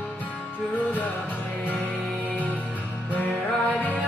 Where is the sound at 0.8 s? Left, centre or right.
Left.